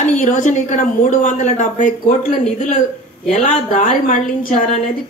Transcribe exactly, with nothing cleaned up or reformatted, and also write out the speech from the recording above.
కానీ ఈ రోజున ఇక్కడ మూడు వందల డెబ్బై కోట్ల నిధులు ఎలా దారి మళ్లించారనేది.